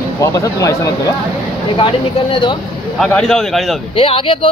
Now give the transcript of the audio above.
वापस तुम ऐसा मत करो. ये गाड़ी निकलने दो. हा, गाडी जाऊ दे, गाडी जाऊ दे. ये आगे.